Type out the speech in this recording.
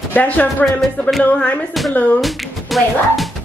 That's your friend, Mr. Balloon. Hi, Mr. Balloon. Wait, what?